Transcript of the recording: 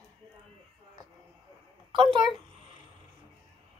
Contour.